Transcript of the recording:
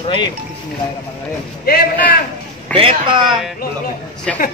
Bismillahirrahmanirrahim. Ye, menang. Beta. Belum. Siap.